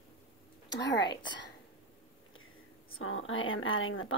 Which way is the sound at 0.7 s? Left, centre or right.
Left.